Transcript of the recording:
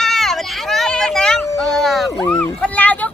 สวัสดีครับต้นน้ำ คนลาวยก